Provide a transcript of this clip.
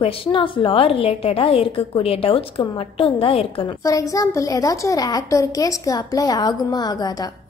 Question of law ரிலேட்டடாக இருக்கக்கூடிய டவுட்ஸ்க்கு மட்டும்தான் இருக்கணும். ஃபார் எக்ஸாம்பிள், ஏதாச்சும் ஒரு ஆக்ட் ஒரு கேஸ்க்கு அப்ளை ஆகுமா ஆகாதா?